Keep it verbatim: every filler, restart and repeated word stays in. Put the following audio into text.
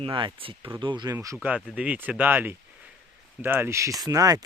Продовжуємо шукати. Дивіться далі. Далі шістнадцять.